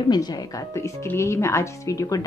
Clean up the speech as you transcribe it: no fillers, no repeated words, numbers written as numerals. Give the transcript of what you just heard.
मिल जाएगा। तो इसके लिए ही मैं आज इस वीडियो को।